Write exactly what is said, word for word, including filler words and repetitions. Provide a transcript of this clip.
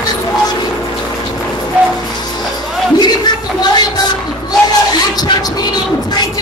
This morning. We didn't have to worry about the floor at church being overtaken.